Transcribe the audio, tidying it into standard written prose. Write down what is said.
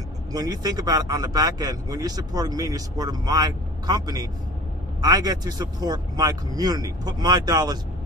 When you think about it on the back end, when you're supporting me and you're supporting my company, I get to support my community, put my dollars